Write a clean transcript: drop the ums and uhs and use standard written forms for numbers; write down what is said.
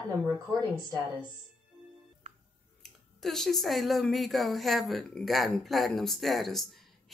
Recording status. Does she say Lil Migo haven't gotten platinum status?